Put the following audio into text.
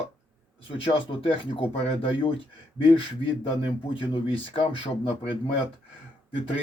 Сучасну техніку передають більш відданим Путіну військам, щоб на предмет підтримки.